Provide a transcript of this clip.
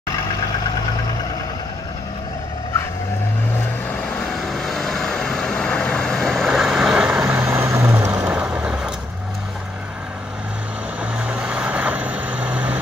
(no speech)